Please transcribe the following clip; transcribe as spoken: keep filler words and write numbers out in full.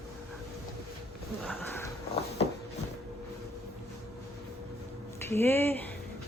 우와. 뒤에.